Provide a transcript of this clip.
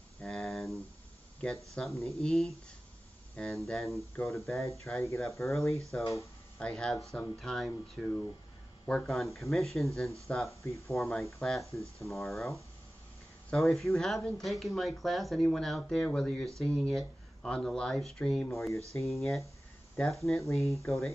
and get something to eat and then go to bed, try to get up early so I have some time to work on commissions and stuff before my classes tomorrow. So if you haven't taken my class, anyone out there, whether you're seeing it on the live stream or you're seeing it, definitely go to